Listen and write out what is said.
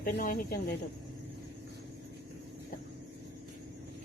ไปน้อยให้จังไดดอก